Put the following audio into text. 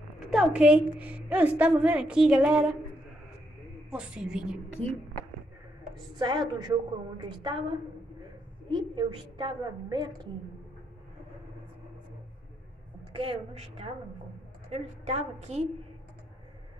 Tá ok. Eu estava vendo aqui, galera. Você vem aqui. Saia do jogo onde eu estava. E eu estava bem aqui. Ok, eu não estava aqui.